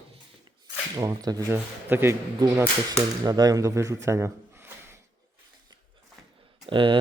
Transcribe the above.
O, także takie gówna to się nadają do wyrzucenia.